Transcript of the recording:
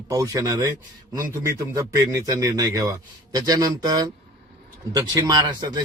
पाऊस येणार आहे, म्हणून तुम्ही तुमचा पेरणीचा निर्णय घ्यावा. त्याच्यानंतर दक्षिण महाराष्ट्रातले.